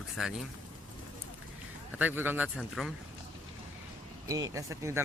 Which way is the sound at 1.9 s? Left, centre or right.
Centre.